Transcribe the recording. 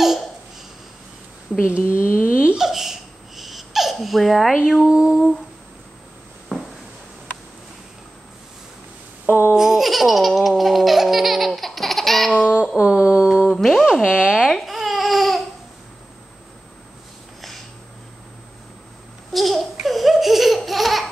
Billy, where are you? Oh, oh, oh, oh, Meher.